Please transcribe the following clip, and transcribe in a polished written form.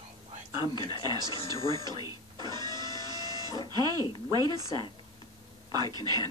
I'm gonna ask him directly. Hey, wait a sec. I can handle.